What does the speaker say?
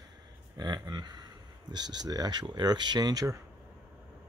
And this is the actual air exchanger.